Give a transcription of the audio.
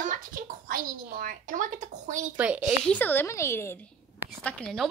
I'm not touching coin anymore. I don't want to get the coiny. But he's eliminated. He's stuck in there.